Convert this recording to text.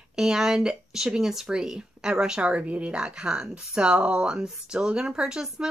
And shipping is free at rushhourbeauty.com. So I'm still going to purchase my